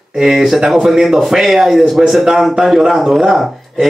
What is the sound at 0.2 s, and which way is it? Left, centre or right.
A woman's voice, centre.